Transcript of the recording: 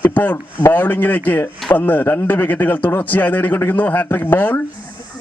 ഇപ്പോൾ ബൗളിംഗിലേക്ക് വന്ന് 2 വിക്കറ്റുകൾ തുടർച്ചയായി നേടിക്കൊണ്ടിരിക്കുന്നു. Hat trick ball.